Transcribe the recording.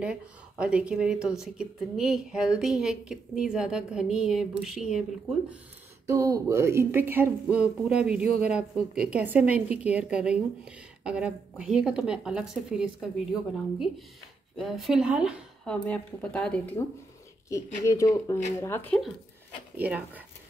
है। और देखिए मेरी तुलसी कितनी हेल्दी है, कितनी ज़्यादा घनी है, बुशी है बिल्कुल। तो इन पे खैर पूरा वीडियो अगर आप कैसे मैं इनकी केयर कर रही हूँ अगर आप कहिएगा तो मैं अलग से फिर इसका वीडियो बनाऊंगी। फ़िलहाल मैं आपको बता देती हूँ कि ये जो राख है ना, ये राख।